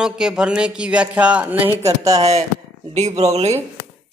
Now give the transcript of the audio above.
के भरने की व्याख्या नहीं करता है डी ब्रोगली।